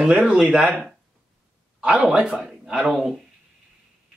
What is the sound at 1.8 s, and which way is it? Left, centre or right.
Speech, right.